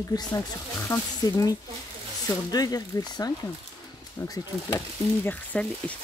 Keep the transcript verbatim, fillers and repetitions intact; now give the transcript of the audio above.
cinq sur trente-six virgule cinq sur deux virgule cinq. Donc c'est une plaque universelle et je